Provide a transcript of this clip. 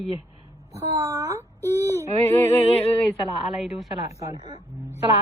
ผออี เอ้ยเอ้ยเอ้ยเอ้ยเอ้ยสระอะไรดูสระก่อน สระ